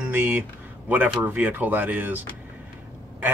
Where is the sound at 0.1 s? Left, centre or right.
Right.